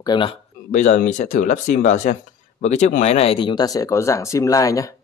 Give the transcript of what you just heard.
Ok nào. Bây giờ mình sẽ thử lắp sim vào xem. Với cái chiếc máy này thì chúng ta sẽ có dạng sim lai nhé.